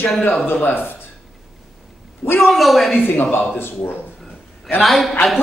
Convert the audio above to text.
Agenda of the left. We don't know anything about this world. And I put